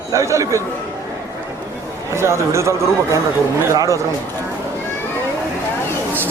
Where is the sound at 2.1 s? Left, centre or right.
Right.